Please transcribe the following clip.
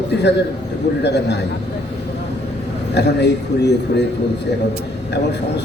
32,000 কোটি টাকা নাই। এখন এই খুঁড়িয়ে খুঁড়িয়ে চলছে। এখন এমন সমস্ত।